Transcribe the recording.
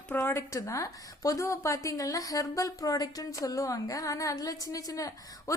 Product தான். பொதுவாக பார்த்தீங்கன்னா ஹெர்பல் ப்ராடக்ட்னு சொல்லுவாங்க. ஆனால் அதில் சின்ன சின்ன ஒரு